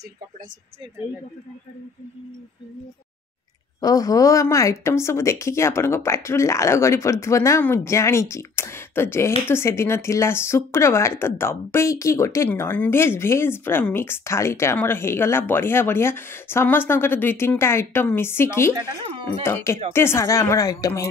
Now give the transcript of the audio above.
କପଡ଼ା ଶୁଖୁଛି ଏଇଟା। ଓହୋ, ଆମ ଆଇଟମ୍ ସବୁ ଦେଖିକି ଆପଣଙ୍କ ପାଟିରୁ ଲାଳ ଗଡ଼ି ପଡ଼ୁଥିବ ନା, ମୁଁ ଜାଣିଛି। ତ ଯେହେତୁ ସେଦିନ ଥିଲା ଶୁକ୍ରବାର, ତ ଦବେଇକି ଗୋଟେ non veg veg ପୁରା ମିକ୍ସ ଥାଳିଟା ଆମର ହେଇଗଲା। ବଢ଼ିଆ ବଢ଼ିଆ, ସମସ୍ତଙ୍କର ଦୁଇ ତିନିଟା ଆଇଟମ୍ ମିଶିକି ତ କେତେ ସାରା ଆମର ଆଇଟମ୍।